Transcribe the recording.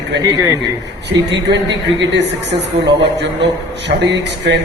T20। সেই টি-20 ক্রিকেটে সাকসেসফুল হওয়ার জন্য শারীরিক স্ট্রেংথ।